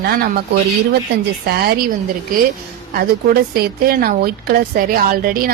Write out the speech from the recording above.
நமக்கு ஒரு 25 saree வந்திருக்கு. அது கூட சேர்த்து நான் white colour saree already.